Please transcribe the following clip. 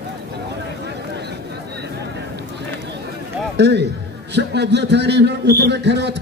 Ey, shu Abdulla Tangriyev bilan o'tirgan karavot.